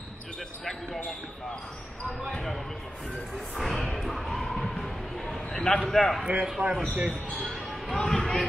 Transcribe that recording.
That's exactly what I want to do. You're not gonna miss no free throw. Hey, knock him down. Hey, that's 5 on Shea.